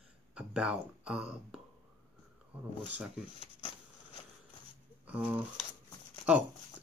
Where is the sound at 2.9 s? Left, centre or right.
Centre.